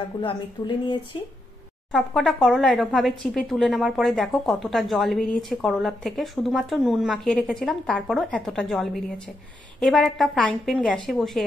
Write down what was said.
গুলো আমি তুলে নিয়েছি। সবকটা করলা এরকমভাবে চিপে তুলে নেওয়ার পরে দেখো কতটা জল বেরিয়েছে করলার থেকে। শুধুমাত্র নুন মাখিয়ে রেখেছিলাম, তারপরও এতটা জল বেরিয়েছে। এবার একটা ফ্রাইং প্যান গ্যাসে বসিয়ে।